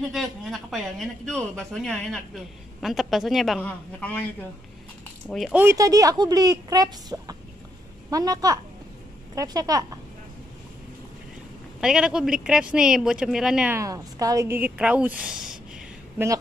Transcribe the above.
Ini guys, enak apa ya? Enak itu baksonya enak tuh. Mantap baksonya, Bang. Ah, rekaman itu. Oh iya. Oh, tadi aku beli crepes. Mana, Kak? Crepesnya, Kak? Tadi kan aku beli crepes nih buat cemilannya. Sekali gigit kraus. Biar nggak.